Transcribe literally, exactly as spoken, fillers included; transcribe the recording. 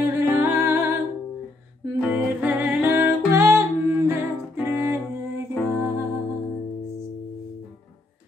Verde la de estrellas.